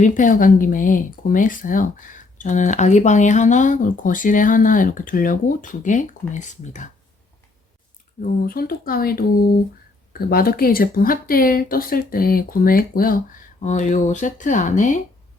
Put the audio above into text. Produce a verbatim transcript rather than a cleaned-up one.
베이비페어 간 김에 구매했어요. 저는 아기방에 하나, 그리고 거실에 하나 이렇게 두려고 두 개 구매했습니다. 요 손톱 가위도 그 마더케이 제품 핫딜 떴을 때 구매했고요. 어, 요 세트 안에